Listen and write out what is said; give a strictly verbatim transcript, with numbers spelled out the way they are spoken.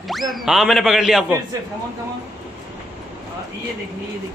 हाँ मैंने पकड़ लिया आपको। फिर से come on come on, ये देखिए ये देखिए।